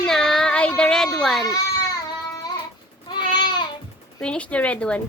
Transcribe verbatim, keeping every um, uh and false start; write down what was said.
Na, ay, the red one. Finish the red one.